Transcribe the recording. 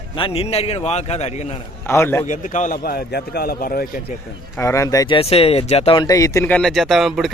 నా నిన్ను అడిగిన వాళ్ళు కాదు అడిగినాను. అవునులే. ఒక ఎద్దు కావాలా, జత కావాలా పరవైకి అని చెప్పాను. ఎవరైనా దయచేసి జత ఉంటే ఇతని కన్నా జత ఇప్పుడు.